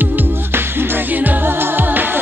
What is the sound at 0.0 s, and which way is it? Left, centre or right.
Music, right.